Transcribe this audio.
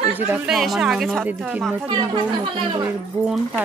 এই যে দেখো আমার ননদ, এদিকে নতুন বউ, নতুন বউয়ের বোন।